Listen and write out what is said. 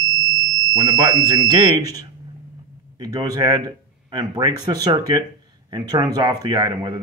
When the button's engaged, it goes ahead and breaks the circuit and turns off the item, whether